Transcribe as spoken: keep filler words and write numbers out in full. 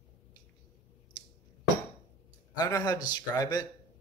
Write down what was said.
I don't know how to describe it.